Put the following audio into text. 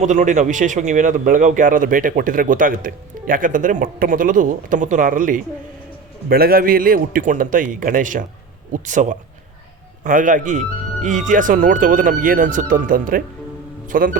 ಮೊದಲು ನೋಡಿ, ನಾವು ವಿಶೇಷವಾಗಿ ನೀವೇನಾದರೂ ಬೆಳಗಾವಿಗೆ ಯಾರಾದರೂ ಭೇಟಿ ಕೊಟ್ಟಿದ್ರೆ ಗೊತ್ತಾಗುತ್ತೆ. ಯಾಕಂತಂದರೆ ಮೊಟ್ಟ ಮೊದಲದು 1906ರಲ್ಲಿ ಬೆಳಗಾವಿಯಲ್ಲೇ ಹುಟ್ಟಿಕೊಂಡಂಥ ಈ ಗಣೇಶ ಉತ್ಸವ. ಹಾಗಾಗಿ ಈ ಇತಿಹಾಸವನ್ನು ನೋಡ್ತಾ ಹೋದರೆ ನಮಗೇನು ಅನಿಸುತ್ತಂತಂದರೆ ಸ್ವತಂತ್ರ.